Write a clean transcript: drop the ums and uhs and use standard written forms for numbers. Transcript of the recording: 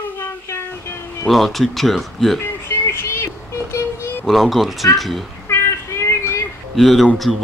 Well, I'll take care of it, yeah. Well, I'm gonna take care. Yeah, don't you.